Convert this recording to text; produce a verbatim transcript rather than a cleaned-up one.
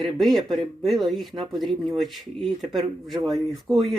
Гриби я перебила їх на подрібнювач і тепер вживаю їх. В кого є